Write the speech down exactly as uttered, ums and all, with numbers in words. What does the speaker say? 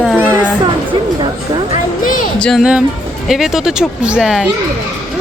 Santim, bir dakika. Canım. Evet, o da çok güzel.